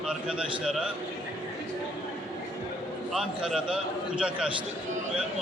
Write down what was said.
Arkadaşlara Ankara'da kucak açtık ve